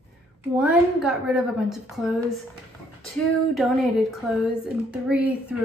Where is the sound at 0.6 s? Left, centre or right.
Centre.